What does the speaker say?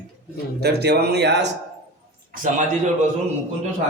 तर तेव्हा मग या समाधीजवळ बसून मुकुंद स्वामी.